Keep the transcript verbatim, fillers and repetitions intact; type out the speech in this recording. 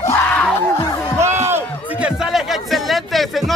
¡Wow! Si te sales excelente, se nota.